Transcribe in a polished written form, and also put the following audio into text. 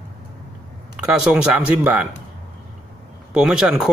ค่าส่ง 30 บาท โปรโมชั่นโค